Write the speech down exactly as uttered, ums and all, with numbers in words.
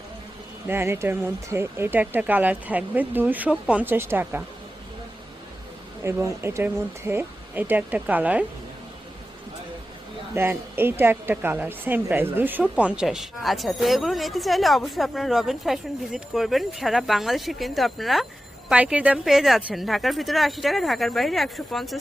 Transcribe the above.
দেন এটার মধ্যে এটা একটা কালার থাকবে দুশো পঞ্চাশ টাকা। এবং এটার মধ্যে এটা একটা কালার, দেন এইটা একটা colour, same price দুশো পঞ্চাশ। আচ্ছা, তো এগুলো নিতে চাইলে অবশ্যই আপনারা রবিন ফ্যাশন ভিজিট করবেন। সারা বাংলাদেশে কিন্তু আপনারা পাইকারি দাম পেয়ে যাচ্ছেন। ঢাকার ভিতরে আশি টাকা, ঢাকার বাইরে একশো পঞ্চাশ।